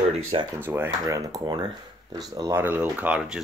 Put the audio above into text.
30 seconds away around the corner. There's a lot of little cottages.